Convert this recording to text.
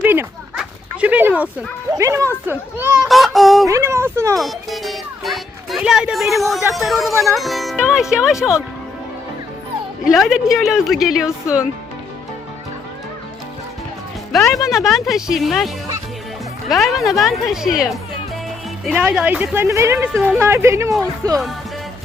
Benim. Şu benim olsun. Benim olsun. Benim olsun o. İlayda benim olacak, ver onu bana. Yavaş yavaş ol. İlayda, niye öyle hızlı geliyorsun? Ver bana, ben taşıyayım, ver. Ver bana, ben taşıyayım. İlayda, ayıcıklarını verir misin? Onlar benim olsun.